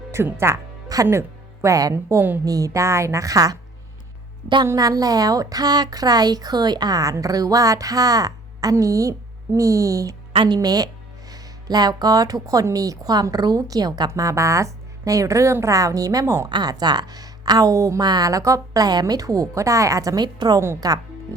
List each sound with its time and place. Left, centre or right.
0.3 s speech: right
0.9 s speech: right
1.6 s a woman's voice: right
2.4 s a woman's voice: right
4.6 s a woman's voice: right
10.5 s speech: right
14.1 s a woman's voice: right
16.5 s speech: right
18.0 s speech: right
20.8 s speech: right